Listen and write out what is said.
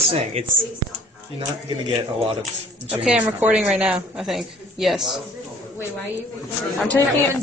Saying it's you're not gonna get a lot of. Okay, I'm recording right now, I think. Yes. Wait, why are you recording? I'm taking.